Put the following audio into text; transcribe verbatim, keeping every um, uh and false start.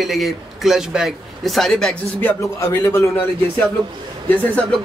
लेंगे, clutch bag, ये सारे बैग्स भी आप लोग अवेलेबल होने वाले। जैसे आप लोग जैसे जैसे आप लोग।